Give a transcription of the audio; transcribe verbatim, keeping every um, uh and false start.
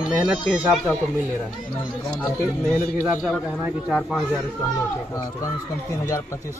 मेहनत के हिसाब से आपको मिल नहीं रहा है। नहीं, गाँव आपके मेहनत के हिसाब से आपका कहना है कि चार पाँच हज़ार इसका होना चाहिए। हाँ, कम से कम तीन हज़ार पच्चीस।